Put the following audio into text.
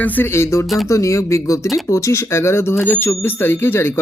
এই দুর্দান্ত নিয়োগ বিজ্ঞপ্তিটি 25/11/2024 তারিখে জারি।